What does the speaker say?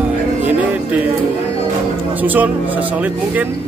Ini disusun sesolid mungkin.